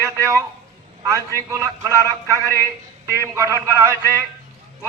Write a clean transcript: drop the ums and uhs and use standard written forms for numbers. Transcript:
আইন শৃঙ্খলা রক্ষাকারী টিম গঠন করা হয়েছে।